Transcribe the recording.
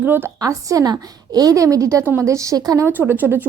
Growth আসছে না, এই রেমেডিটা তোমাদের সেখানেও ছোট ছোট।